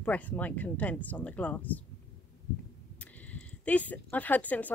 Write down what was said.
Breath might condense on the glass. This I've had since